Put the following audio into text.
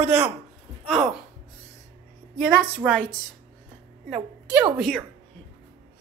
Them. Oh, yeah, that's right. Now get over here.